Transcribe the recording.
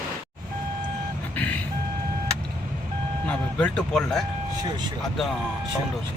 நான் பெல்ட்டு போடல. Sure. அதான் சவுண்டு.